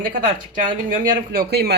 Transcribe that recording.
Ne kadar çıkacağını bilmiyorum. Yarım kilo kıyma.